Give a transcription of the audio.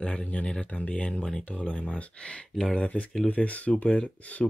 La riñonera también, bueno, y todo lo demás. La verdad es que luce súper, súper.